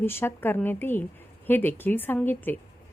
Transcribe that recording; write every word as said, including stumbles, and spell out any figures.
भविष्यात करण्यात येईल हे देखील सांगितले.